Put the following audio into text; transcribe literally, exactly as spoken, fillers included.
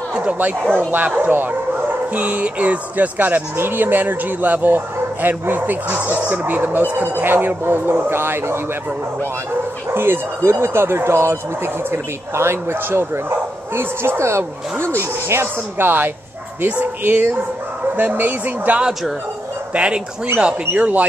The delightful lap dog. He is just got a medium energy level, and we think he's just gonna be the most companionable little guy that you ever would want. He is good with other dogs. We think he's gonna be fine with children. He's just a really handsome guy. This is the amazing Dodger batting cleanup in your life.